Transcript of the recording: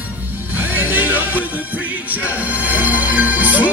I ended up with a preacher.